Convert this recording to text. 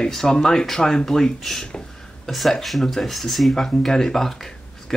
So I might try and bleach a section of this to see if I can get it back.